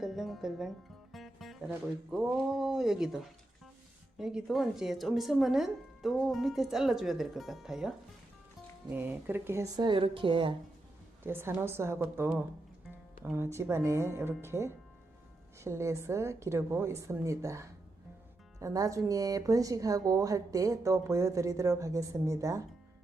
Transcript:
덜렁덜렁 자라고 있고, 여기도 이제 좀 있으면은 또 밑에 잘라줘야 될 것 같아요. 네, 그렇게 해서 이렇게 이제 산호수하고 또 집안에 이렇게 실내에서 기르고 있습니다. 나중에 번식하고 할 때 또 보여드리도록 하겠습니다.